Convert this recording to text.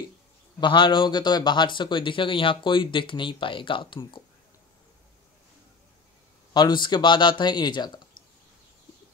बाहर रहोगे तो भाई बाहर से कोई दिखेगा, यहाँ कोई देख नहीं पाएगा तुमको। और उसके बाद आता है ये जगह।